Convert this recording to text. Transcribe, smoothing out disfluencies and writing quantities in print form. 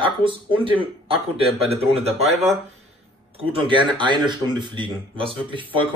Akkus und dem Akku, der bei der Drohne dabei war, gut und gerne eine Stunde fliegen, was wirklich vollkommen